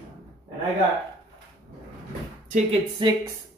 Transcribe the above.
And I got ticket 6.